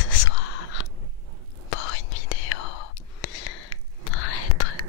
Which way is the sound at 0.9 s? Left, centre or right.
Right.